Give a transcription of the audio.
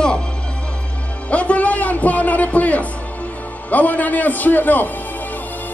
Every lion pound of the place. The one on here straight now.